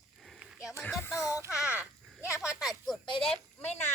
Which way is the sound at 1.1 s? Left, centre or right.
Left.